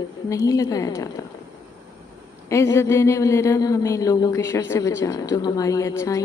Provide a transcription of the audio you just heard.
नहीं लगाया जाता। इज़्ज़त देने वाले रब, हमें इन लोगों के शर से बचा जो हमारी अच्छाई।